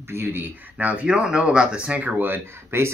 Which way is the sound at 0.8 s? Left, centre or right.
Right.